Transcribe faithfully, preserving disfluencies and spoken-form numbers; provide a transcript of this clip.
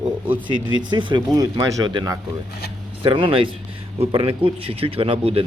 Оці дві цифри будуть майже одинакові. Все одно на випарнику чуть-чуть вона буде.